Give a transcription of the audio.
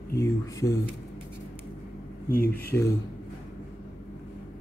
User. User.